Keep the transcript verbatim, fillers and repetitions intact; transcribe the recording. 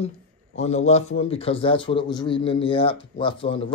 On the left one because that's what it was reading in the app, left on the